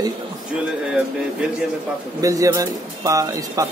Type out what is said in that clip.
বেলজিয়ামের পাথর। বেলজিয়ামের পাথর।